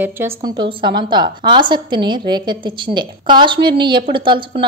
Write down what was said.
Share చేసుకుంటూ సమంత ఆసక్తిని రేకెత్తించింది. కాశ్మీర్ ని ఎప్పుడు తలుచుకున్నా.